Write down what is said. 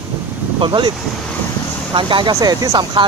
ผลผลิต ทางการเกษตรที่สำคัญ